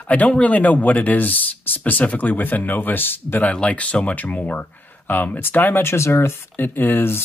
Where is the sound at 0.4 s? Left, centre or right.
Left.